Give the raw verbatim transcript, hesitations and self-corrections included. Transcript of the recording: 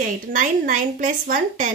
Eight, nine, nine plus one ten.